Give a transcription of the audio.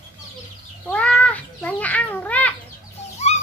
Wah, banyak anggrek.